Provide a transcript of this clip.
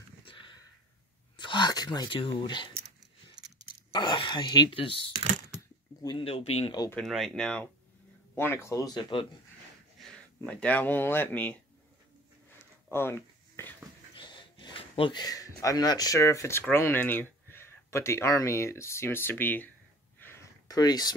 Fuck, my dude. Ugh, I hate this window being open right now. I want to close it, but my dad won't let me. Oh, and look, I'm not sure if it's grown any, but the army seems to be pretty small.